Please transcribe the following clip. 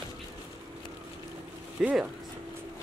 Here.